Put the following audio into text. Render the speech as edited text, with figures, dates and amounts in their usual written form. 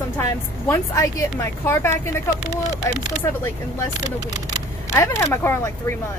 Sometimes once I get my car back in a couple of, I'm supposed to have it like in less than a week. I haven't had my car in like 3 months.